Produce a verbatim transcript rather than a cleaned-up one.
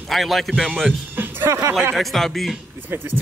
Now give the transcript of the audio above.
I ain't like it that much. I like X I B.